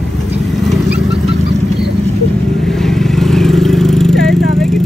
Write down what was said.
Sabi.